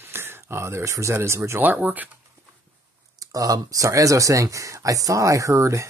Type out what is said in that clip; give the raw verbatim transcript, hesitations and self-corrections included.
Uh, there's Frazetta's original artwork. Um, sorry, as I was saying, I thought I heard